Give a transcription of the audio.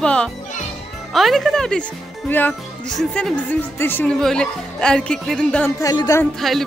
Ay ne kadar değişik. Rüya, düşünsene bizim de şimdi böyle erkeklerin dantelli dantelli.